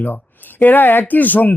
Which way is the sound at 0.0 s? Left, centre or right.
Left.